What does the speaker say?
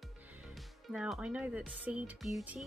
Now I know that Seed Beauty